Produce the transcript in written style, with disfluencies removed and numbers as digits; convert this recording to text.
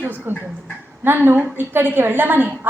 చూసుకుంటుంది. నన్ను ఇక్కడికి వెళ్ళమని.